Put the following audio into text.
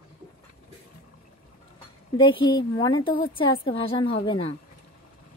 দেখি, মনে তো হচ্ছে আজকে ভাসান হবে না।